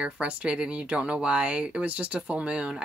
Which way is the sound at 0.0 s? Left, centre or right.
Right.